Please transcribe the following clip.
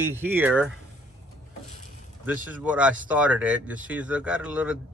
Here, this is what I started it. You see, it's got a little